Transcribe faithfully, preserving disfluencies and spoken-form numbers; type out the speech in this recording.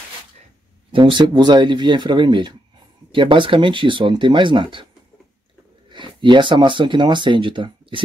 Então você usa ele via infravermelho, que é basicamente isso, ó, não tem mais nada. E essa maçã que não acende, tá? Esse